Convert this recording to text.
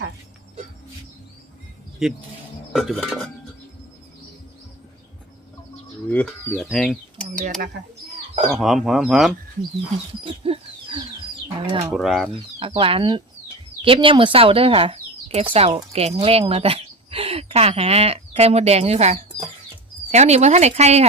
ยินยินจะบอก เออเดือดแห้ง น้ำเดือดแล้วค่ะ ก็หอมหอมหอม เอาพี่น้อง โบราณ ผักหวาน เก็บยามมื้อเช้าเด้อค่ะ เก็บเช้าแกงแรงเนาะจ้ะ ค่ะหาไข่มดแดงอยู่ค่ะ แถวนี้บ่ทันได้ไข่ค่ะ